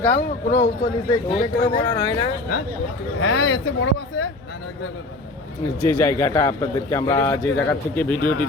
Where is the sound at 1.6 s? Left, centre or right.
Centre.